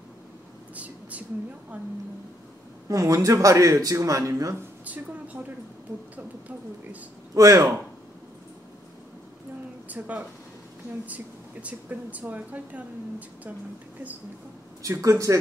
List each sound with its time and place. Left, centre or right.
0.7 s a sound: right
2.9 s speech: right
4.8 s speech: right
7.3 s speech: right
9.8 s speech: right
14.8 s speech: right